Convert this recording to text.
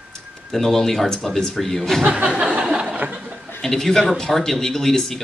Then the Lonely Hearts Club is for you. And if you've ever parked illegally to seek